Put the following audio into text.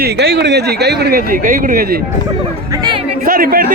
கை கொடுங்க ஜி, கை கொடுங்க ஜி, கை கொடுங்க ஜி. சார், இப்போ எடுத்து.